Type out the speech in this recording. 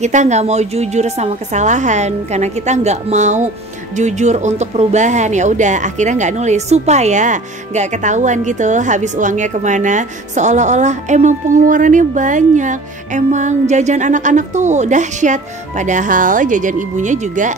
Kita nggak mau jujur sama kesalahan karena kita nggak mau jujur untuk perubahan. Ya udah, akhirnya nggak nulis supaya nggak ketahuan gitu habis uangnya kemana. Seolah-olah emang pengeluarannya banyak, emang jajan anak-anak tuh dahsyat, padahal jajan ibunya juga.